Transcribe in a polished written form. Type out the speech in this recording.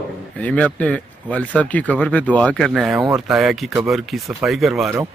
ये मैं अपने वालिद साहब की कब्र पे दुआ करने आया हूँ और ताया की कब्र की सफाई करवा रहा हूँ।